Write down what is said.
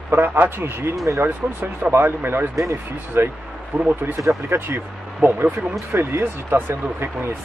Para atingirem melhores condições de trabalho, melhores benefícios aí para o motorista de aplicativo. Bom, eu fico muito feliz de estar sendo reconhecido.